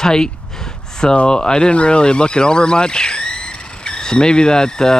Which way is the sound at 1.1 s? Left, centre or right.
Centre.